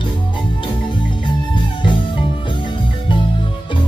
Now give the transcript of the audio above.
(no speech)